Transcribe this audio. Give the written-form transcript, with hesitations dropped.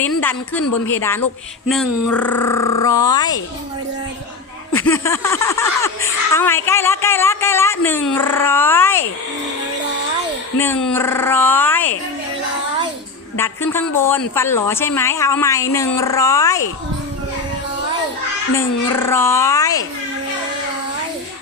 ลิ้นดันขึ้นบนเพดานลูก100 เอาใหม่ใกล้แล้วใกล้แล้วใกล้แล้ว100 100 100 ดัดขึ้นข้างบน ฟันหลอใช่ไหมเอาใหม่100 100 100